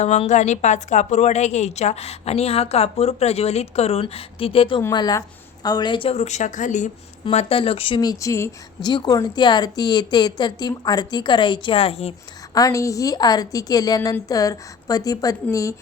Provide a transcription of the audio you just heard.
लवंग आणि 5 कापूरवड्या घ्यायच्या आणि हा कापूर प्रज्वलित करून तिथे तुम्हाला आवळ्याच्या वृक्षाखाली माता लक्ष्मीची जी कोणती आरती येते तर ती आरती करायची आहे. आणि ही आरती केल्यानंतर पती पत्नी.